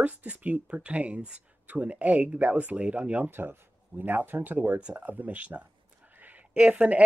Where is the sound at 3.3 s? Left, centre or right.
Right.